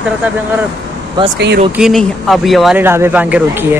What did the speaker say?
था अगर बस कहीं रोकी नहीं, अब ये वाले ढाबे पे आके रोकी है।